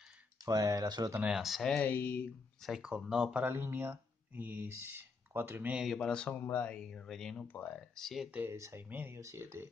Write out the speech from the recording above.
Pues la suelo tener a 6, 6,2 para línea y 4,5 para sombra y relleno pues 7, 6,5, 7.